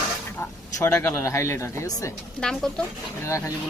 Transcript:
6টা colour highlighter, ঠিক আছে? দাম কত? এটা রাখা যাবে।